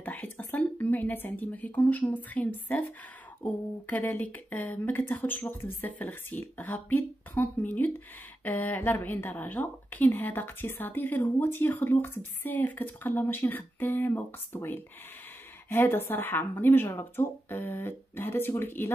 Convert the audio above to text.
حيت أصلا المعينات عندي ما كيكونوش مسخين بزاف، وكذلك ما كتاخذش الوقت بزاف في الغسيل، rapide 30 minutes على 40 درجه. كاين هذا اقتصادي، غير هو تياخذ الوقت بزاف، كتبقى la machine خدامه وقت طويل. هذا صراحة عمرني ما جربته. هذا تيقول لك الا.